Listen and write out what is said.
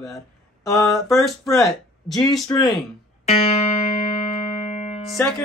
Bad. First fret, G string. Second